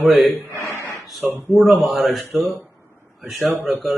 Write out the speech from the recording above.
त्यामुळे संपूर्ण महाराष्ट्र अशा प्रकार.